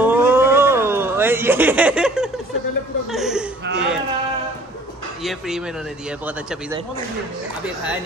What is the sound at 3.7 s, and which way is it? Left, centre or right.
Speech, right.